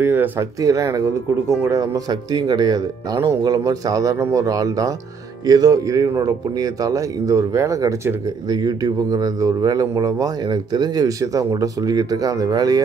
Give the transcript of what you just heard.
அப்படிங்கிற சக்தியெல்லாம் எனக்கு வந்து கொடுக்கவும் கூட நம்ம சக்தியும் கிடையாது. நானும் உங்களை மாதிரி சாதாரணமாக ஒரு ஆள் தான். ஏதோ இறைவனோட புண்ணியத்தால் இந்த ஒரு வேலை கிடச்சிருக்கு. இந்த யூடியூப்புங்கிற இந்த ஒரு வேலை மூலமாக எனக்கு தெரிஞ்ச விஷயத்த அவங்கள்ட்ட சொல்லிக்கிட்டு இருக்கேன். அந்த வேலையை.